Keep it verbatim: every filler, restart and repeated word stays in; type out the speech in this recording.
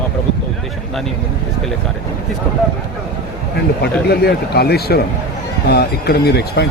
మా ప్రభుత్వ ఉద్దేశం. దాన్ని ముందుకు తీసుకెళ్లే కార్యక్రమం తీసుకుంటాం. And particularly at Kaleshwaram, ఇక్కడ మీరు ఎక్స్పాండ్.